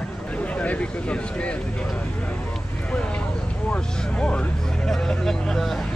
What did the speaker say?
Maybe because I'm scared to go down. Well, or smart. I mean,